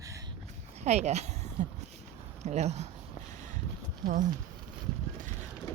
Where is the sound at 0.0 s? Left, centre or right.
Right.